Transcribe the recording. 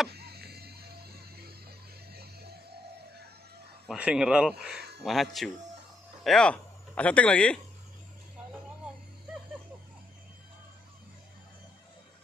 Masih ngerol maju. Ayo, syuting lagi.